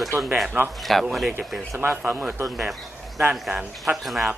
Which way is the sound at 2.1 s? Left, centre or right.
Right.